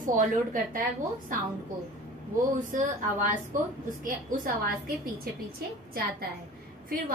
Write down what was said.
Followed करता है वो साउंड को, वो उस आवाज को, उसके उस आवाज के पीछे पीछे जाता है। फिर।